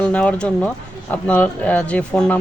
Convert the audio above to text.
নেওয়ার জন্য আপনার যে ফোন।